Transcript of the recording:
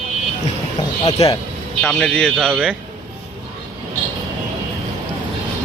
আচ্ছা, সামনে দিয়ে যেতে হবে।